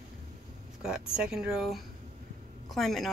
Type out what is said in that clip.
We've got second row climate.